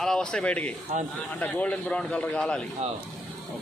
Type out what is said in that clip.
అలా వస్తాయి బయటికి. అంతే. అంటే golden brown colour కావాలి.